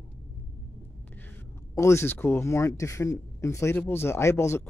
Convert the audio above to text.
Oh, this is cool. More different inflatables. The eyeballs look